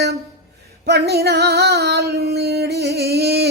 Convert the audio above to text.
பண்ணினால் நீடி.